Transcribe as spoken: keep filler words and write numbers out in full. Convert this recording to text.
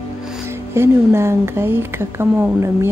Yaani unahangaika kama una.